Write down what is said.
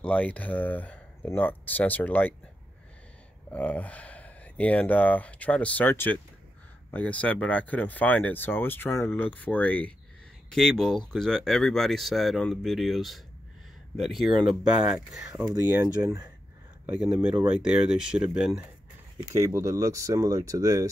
Light, the knock sensor light, and try to search it, like I said, but I couldn't find it. So I was trying to look for a cable because everybody said on the videos that here on the back of the engine, like in the middle right there, there should have been a cable that looks similar to this.